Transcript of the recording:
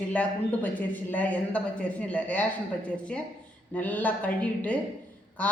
இல்லை, குண்டு பச்சரிசி இல்லை, எந்த பச்சரிசியும் இல்லை. ரேஷன் பச்சரிசியை நல்லா கழுவிட்டு.